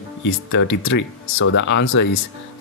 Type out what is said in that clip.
is 33. So the answer is